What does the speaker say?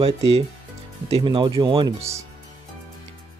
Vai ter um terminal de ônibus.